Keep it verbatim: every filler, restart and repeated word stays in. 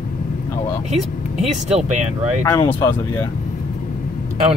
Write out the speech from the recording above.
Oh well. He's he's still banned, right? I'm almost positive, yeah. I don't